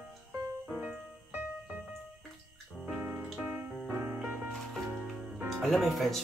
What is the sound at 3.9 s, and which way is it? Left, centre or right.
Music, right.